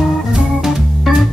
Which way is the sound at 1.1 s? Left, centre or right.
Centre.